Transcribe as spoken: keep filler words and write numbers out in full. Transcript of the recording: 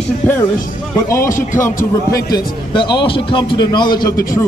Should perish, but all should come to repentance, that all should come to the knowledge of the truth.